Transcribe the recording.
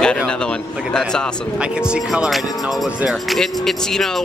Got another one. Look at that. That's awesome. I can see color I didn't know was there. It's you know,